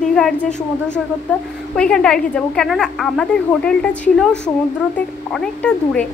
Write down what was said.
দীঘার যে সমুদ্র সৈকতটা ওইখানটা আর কি যাবো। কেননা আমাদের হোটেলটা ছিল সমুদ্র থেকে অনেকটা দূরে।